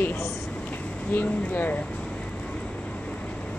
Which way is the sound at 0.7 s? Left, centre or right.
Left.